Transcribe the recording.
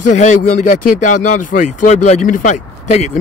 Hey, we only got $10,000 for you. Floyd be like, give me the fight. Take it.